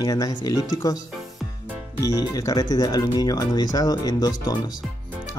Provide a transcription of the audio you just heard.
Engranajes elípticos y el carrete de aluminio anodizado en dos tonos.